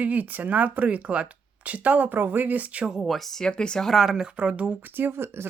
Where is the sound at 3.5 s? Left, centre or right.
Centre.